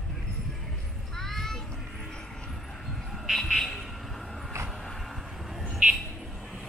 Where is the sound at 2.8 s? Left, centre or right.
Centre.